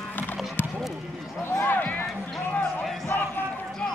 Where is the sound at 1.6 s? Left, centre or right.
Left.